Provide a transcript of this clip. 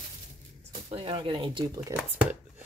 So hopefully I don't get any duplicates, but.